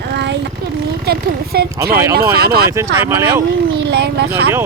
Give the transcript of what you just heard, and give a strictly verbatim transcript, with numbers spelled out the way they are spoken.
อะไรคืนนี้จะถึงเส้น เอาหน่อยเอาหน่อยเอาหน่อยเส้นชัยมาแล้ว ไม่มีแรงแล้วครับ อีกหน่อยเดียว